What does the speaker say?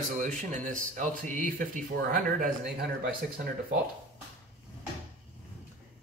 Resolution, and this LTE 5400 has an 800 by 600 default.